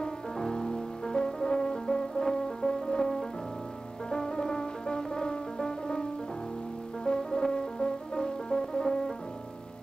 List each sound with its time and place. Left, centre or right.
0.0 s music: centre
7.1 s music: left